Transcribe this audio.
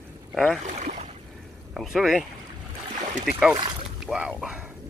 Huh? I'm sorry. You take out. Wow.